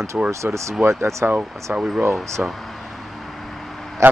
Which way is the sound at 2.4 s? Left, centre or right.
Right.